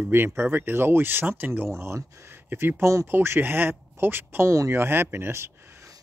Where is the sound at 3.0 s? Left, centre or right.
Right.